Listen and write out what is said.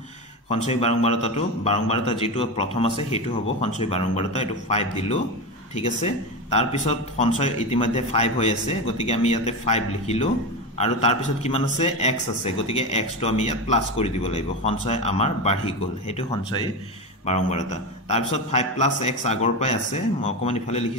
সঞ্চয় বাৰম্বাৰতাটো, বাৰম্বাৰতা যিটো প্ৰথম আছে সেইটো হ'ব সঞ্চয় বাৰম্বাৰতা, এইটো 5 দিলোঁ, ঠিক আছে। তাৰপিছত সঞ্চয় ইতিমধ্যে 5 হৈ আছে, গতিকে আমি ইয়াতে 5 লিখিলোঁ। আৰু তাৰপিছত কিমান আছে? এক্স আছে, গতিকে এক্সটো আমি ইয়াত প্লাছ কৰি দিব লাগিব। সঞ্চয় আমাৰ বাঢ়ি গ'ল, সেইটো সঞ্চয় বাৰম্বাৰতা। তাৰপিছত 5 প্লাছ এক্স আগৰ পৰাই আছে, মই অকণমান ইফালে লিখিছোঁ।